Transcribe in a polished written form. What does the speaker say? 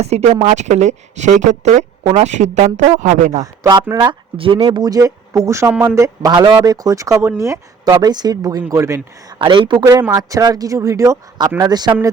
সিটে মাছ খেলে সেই ক্ষেত্রে কোনো সিদ্ধান্ত হবে না। তো আপনারা জেনে বুঝে পুকুর সম্বন্ধে ভালোভাবে খোঁজ খবর নিয়ে তবেই সিট বুকিং করবেন। আর এই পুকুরের মাছ ছাড়ার কিছু ভিডিও আপনাদের সামনে।